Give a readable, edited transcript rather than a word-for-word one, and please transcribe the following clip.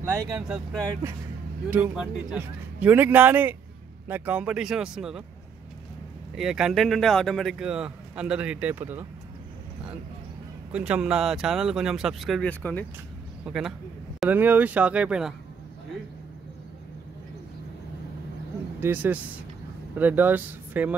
Like and subscribe Unique Bunty channel. Unique Nani నాకు competition వస్తున్నారు. ఇక కంటెంట్ ఉంటే ఆటోమేటిక్ అందరూ హిట్ అయిపోతారు. కొంచెం నా ఛానల్ కొంచెం సబ్స్క్రైబ్ చేసుకోండి, ఓకేనా? సడన్గా షాక్ అయిపోయినా. This is Red Horse famous.